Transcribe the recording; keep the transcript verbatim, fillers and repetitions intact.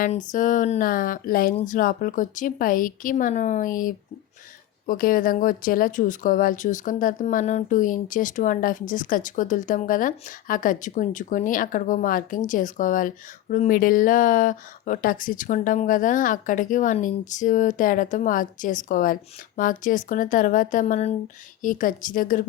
Hands ఉన్న linings లోపలికి వచ్చి పైకి మనం ఈ ఒకే విధంగా వచ్చేలా చూసుకోవాలి. చూసుకున్న తర్వాత మనం two inches two and half inches ఖర్చు వదులుతాం కదా, ఆ ఖర్చు ఉంచుకొని అక్కడికి మార్కింగ్ చేసుకోవాలి. ఇప్పుడు మిడిల్లో టక్స్ ఇచ్చుకుంటాం కదా, అక్కడికి వన్ ఇంచ్ తేడాతో మార్క్ చేసుకోవాలి. మార్క్ చేసుకున్న తర్వాత మనం ఈ ఖర్చు దగ్గర.